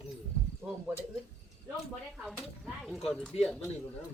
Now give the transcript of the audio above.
โอ้บ่ได้อึด ลมบ่ได้เข้ามุกได้ มันก่อนจะเบี้ยมันนี่แล้วนะ